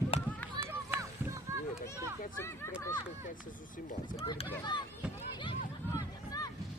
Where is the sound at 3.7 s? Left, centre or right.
Left.